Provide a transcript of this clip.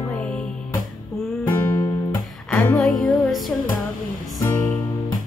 Way. I know you still love me the same.